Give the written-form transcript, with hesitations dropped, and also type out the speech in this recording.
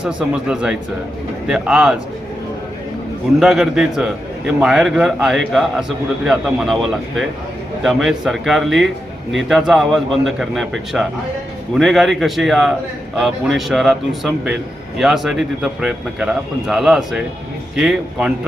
असं समजलं जायचं, ते आज गुंडागर्दीचं हे माहेरघर आहे का, असं कुठंतरी आता म्हणावं लागतंय. त्यामुळे सरकारली नेत्याचा आवाज बंद करण्यापेक्षा गुन्हेगारी कशी या पुणे शहरातून संपेल यासाठी तिथं प्रयत्न करा. पण झालं असं आहे की कॉन्ट्रॅक्ट.